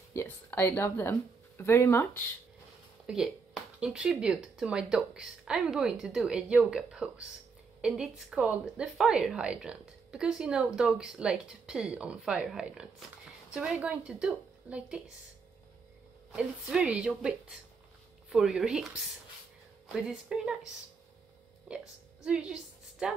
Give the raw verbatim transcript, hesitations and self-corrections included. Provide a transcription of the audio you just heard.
Yes, I love them very much. Okay, in tribute to my dogs, I'm going to do a yoga pose. And it's called the fire hydrant, because you know dogs like to pee on fire hydrants. So we're going to do like this. And it's very jobbigt for your hips, but it's very nice. Yes, so you just stand.